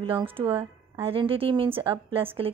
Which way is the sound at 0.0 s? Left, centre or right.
Centre.